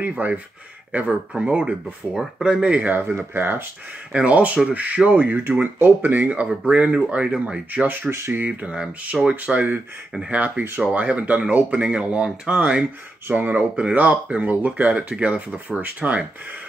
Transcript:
I've ever promoted before, but I may have in the past, and also to show you, do an opening of a brand new item I just received, and I'm so excited and happy. So I haven't done an opening in a long time, so I'm going to open it up and we'll look at it together for the first time.